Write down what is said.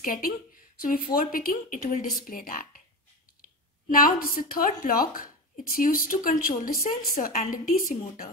Getting. So before picking, it will display that. Now this is the third block. It's used to control the sensor and the DC motor.